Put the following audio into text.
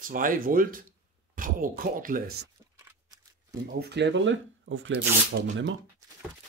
2 Volt Power Cordless. Im Aufkleberle. Aufkleberle brauchen wir nicht mehr.